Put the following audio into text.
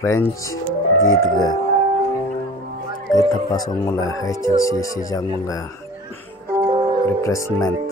Range didge. Ke tapa so ngule HLC sija ngule refreshment.